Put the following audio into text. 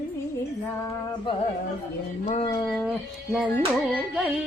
నా భాగ్యమా నన్ను.